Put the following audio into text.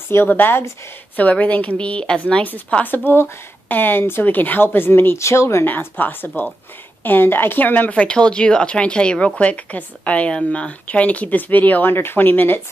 Seal the bags so everything can be as nice as possible and so we can help as many children as possible. And I can't remember if I told you, I'll try and tell you real quick because I am trying to keep this video under 20 minutes.